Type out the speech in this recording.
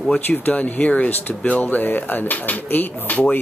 What you've done here is to build an 8-voice.